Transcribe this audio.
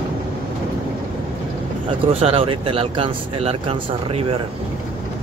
A cruzar ahorita el Arkansas River.